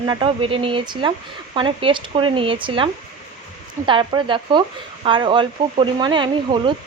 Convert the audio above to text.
বেটে নিয়েছিলাম, মানে পেস্ট করে নিয়েছিলাম। তারপরে দেখো আর অল্প পরিমাণে আমি হলুদ।